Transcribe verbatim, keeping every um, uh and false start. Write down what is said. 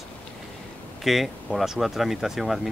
Que pola súa tramitación administrativa.